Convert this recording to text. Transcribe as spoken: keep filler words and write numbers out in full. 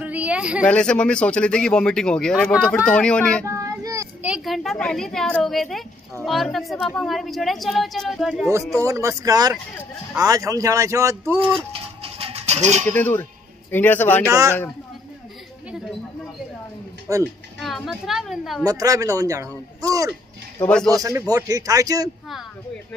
है। पहले से मम्मी सोच ली थी कि वॉमिटिंग होगी, अरे वो तो फिर तो होनी होनी है। आज एक घंटा पहले ही तैयार हो गए थे और तब से पापा हमारे पीछे चलो चलो। दोस्तों नमस्कार, आज हम जाना छो दूर। दूर कितने दूर? इंडिया से बाहर निकल रहे हैं। हाँ, मथुरा वृंदावन। मथुरा वृंदावन जाना हूँ दूर। तो बस मौसम भी बहुत ठीक ठाक है। हाँ।